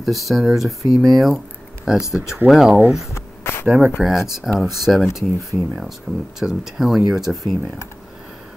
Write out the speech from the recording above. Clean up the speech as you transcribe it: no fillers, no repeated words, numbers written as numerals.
The senator is a female. That's the 12 Democrats out of 17 females. Because I'm telling you it's a female.